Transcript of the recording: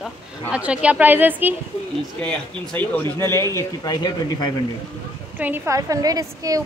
अच्छा, क्या प्राइस है इसकी? इसके हकीम सईद ओरिजिनल है, ये इसकी प्राइस है 2500। 2500। इसके।